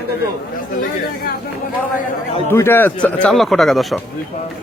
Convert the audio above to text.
দুইটা 4 লক্ষ টাকা দর্শক।